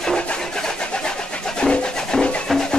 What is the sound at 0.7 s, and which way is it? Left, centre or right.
Vehicle, left.